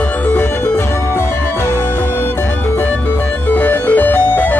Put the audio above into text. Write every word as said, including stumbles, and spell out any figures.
(no speech)